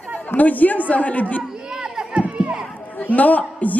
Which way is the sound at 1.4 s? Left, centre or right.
Centre.